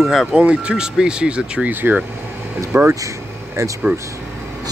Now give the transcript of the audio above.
Have only two species of trees here. It's birch and spruce.